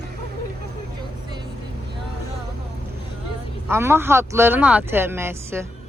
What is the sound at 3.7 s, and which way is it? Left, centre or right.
Speech, centre.